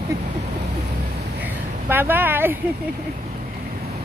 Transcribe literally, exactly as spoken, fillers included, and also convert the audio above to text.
Bye-bye.